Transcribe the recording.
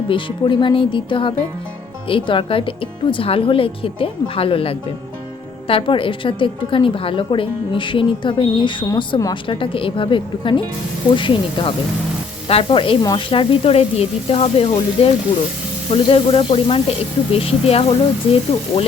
বেশি পরিমাণেই দিতে হবে। এই তরকারিটা একটু ঝাল হলে খেতে ভালো লাগবে। তারপর এর সাথে একটুখানি ভালো করে মিশিয়ে নিতে হবে। নিয়ে সমস্ত মশলাটাকে এভাবে একটুখানি কষিয়ে নিতে হবে। তারপর এই মশলার ভিতরে দিয়ে দিতে হবে হলুদের গুঁড়ো। হলুদের গুঁড়োর পরিমাণটা একটু বেশি দেওয়া হলো, যেহেতু ওলে।